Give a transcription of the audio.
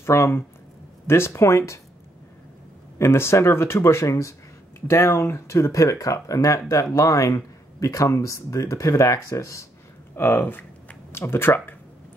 From this point in the center of the two bushings down to the pivot cup, and that line becomes the pivot axis of the truck.